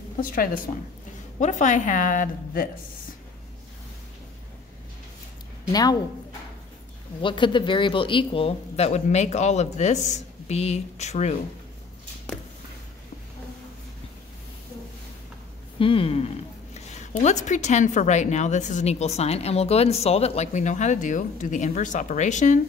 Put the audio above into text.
Let's try this one. What if I had this? Now, what could the variable equal that would make all of this be true? Well, let's pretend for right now this is an equal sign, and we'll go ahead and solve it like we know how to do. Do the inverse operation.